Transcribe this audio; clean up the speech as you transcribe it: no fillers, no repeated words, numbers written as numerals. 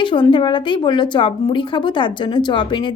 সন্ধেবেলাতেই বললো চপ মুড়ি খাবো, তার জন্য চপ এনে।